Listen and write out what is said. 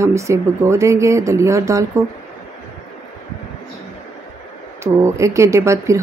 हम इसे भिगो देंगे दलिया और दाल को। तो 1 घंटे बाद फिर।